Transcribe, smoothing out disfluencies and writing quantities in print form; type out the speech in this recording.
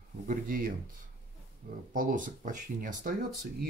В градиент полосок почти не остается, и